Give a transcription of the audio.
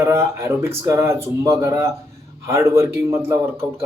करा, ॲरोबिक्स करा, झुंबा करा, हार्ड वर्किंगमधला वर्कआउट.